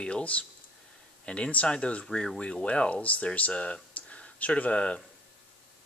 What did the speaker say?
Wheels, and inside those rear wheel wells there's a sort of a